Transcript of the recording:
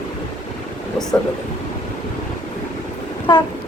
অবস্থাটা থাক।